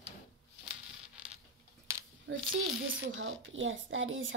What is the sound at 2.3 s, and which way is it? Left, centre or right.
Speech, right.